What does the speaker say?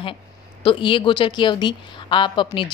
है। तो ये गोचर की अवधि आप अपने